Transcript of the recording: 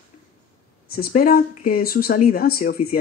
Se espera que su salida se oficialice.